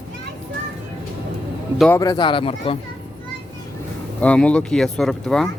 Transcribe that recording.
Добре, зараз, Марко. Молокія 42.